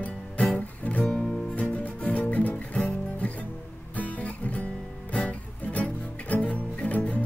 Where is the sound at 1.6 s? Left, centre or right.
Left.